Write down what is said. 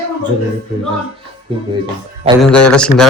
জরুরি প্রয়োজন, খুবই প্রয়োজন। একদম একটা সিঙ্গারা।